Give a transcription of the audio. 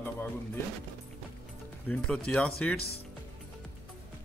చాలా బాగుంది. దీంట్లో చియా సీడ్స్.